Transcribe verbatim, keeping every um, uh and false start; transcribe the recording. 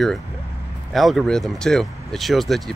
Your algorithm too. It shows that you